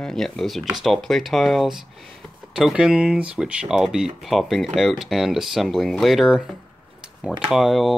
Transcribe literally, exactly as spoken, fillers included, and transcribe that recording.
Yeah, those are just all play tiles. Tokens, which I'll be popping out and assembling later. More tiles.